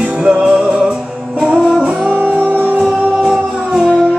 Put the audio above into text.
Love. Oh.